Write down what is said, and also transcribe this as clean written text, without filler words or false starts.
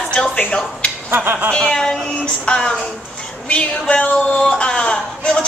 Still single. And we will.